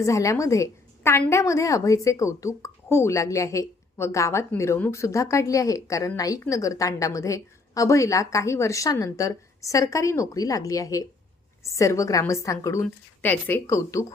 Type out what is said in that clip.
झाल्यामध्ये तांड्यामध्ये अभयचे कौतुक होऊ लागले आहे व गावात मिरवणूक सुद्धा काढली आहे, कारण नाईकनगर तांडामध्ये अभयला काही वर्षांनंतर सरकारी नोकरी लागली आहे. सर्व ग्रामस्थांकडून त्याचे कौतुक.